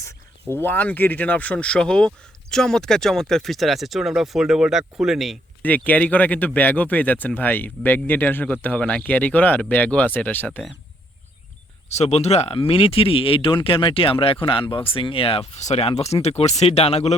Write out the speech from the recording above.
1K return option সহ চমৎকার চমৎকার ফিচার আছে। চলুন আমরা ফোল্ডেবলটা খুলে নিই। যে ক্যারি করা কিন্তু ব্যাগও পেয়ে যাচ্ছেন ভাই, ব্যাগ নিয়ে টেনশন করতে হবে না, ক্যারি করা আর ব্যাগও আছে এটার সাথে। সো বন্ধুরা, মিনি 3 এই ড্রোন ক্যামেরাটি আমরা এখন আনবক্সিং তো করছি, ডানাগুলো।